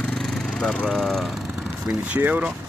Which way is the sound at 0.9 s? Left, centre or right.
Centre.